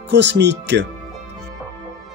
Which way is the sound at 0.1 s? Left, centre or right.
Right.